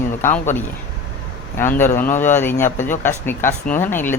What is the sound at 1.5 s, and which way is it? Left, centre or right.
Speech, centre.